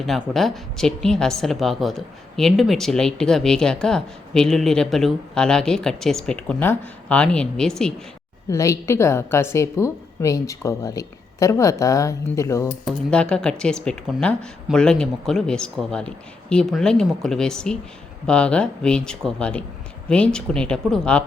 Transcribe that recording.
కూడా చట్నీ అస్సలు బాగోదు. ఎండుమిర్చి లైట్గా వేగాక వెల్లుల్లి రెబ్బలు అలాగే కట్ చేసి పెట్టుకున్న ఆనియన్ వేసి లైట్గా కాసేపు వేయించుకోవాలి. తర్వాత ఇందులో ఇందాక కట్ చేసి పెట్టుకున్న ముల్లంగి ముక్కలు వేసుకోవాలి. ఈ ముల్లంగి ముక్కలు వేసి బాగా వేయించుకోవాలి. వేయించుకునేటప్పుడు.